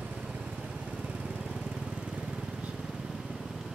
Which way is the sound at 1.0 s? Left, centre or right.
Centre.